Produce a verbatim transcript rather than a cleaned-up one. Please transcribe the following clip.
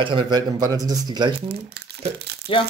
Weiter mit Welten im Wandel, sind das die gleichen? Ja.